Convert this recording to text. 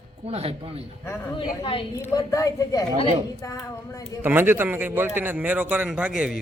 કોણ હે પાણી? હા, ઈ બધાય થઈ જાય. ઈ તો હમણાં જે તો મંજુ, તમે કઈ બોલતી નથી, મેરો કરે ને ભાગે આવી.